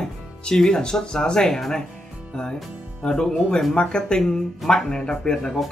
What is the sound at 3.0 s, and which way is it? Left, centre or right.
Speech, centre.